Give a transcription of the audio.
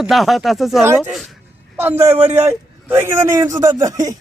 দাওয়াত আছে, চলো। পাঞ্জাবি বাড়ি আয়, তুই কি জানি ইনসুদার যাবি।